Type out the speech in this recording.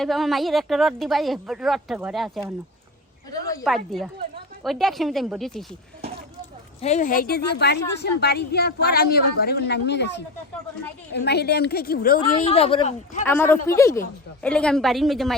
আমার মাইয়ের একটা রড দিবা, রডটা ঘরে আছে এখনো পাইপ দিয়া, ওই দেখছি আমি বলেছি হেইটে দিয়ে বাড়ি দিয়েছি। বাড়ি দেওয়ার পর আমি আবার ঘরে নামিয়ে গেছি। এই মাহিলে আমি খেয়ে কি উড়ে উড়ে আবার আমারও পিড়াইবে, এই লেগে আমি বাড়ির মধ্যে।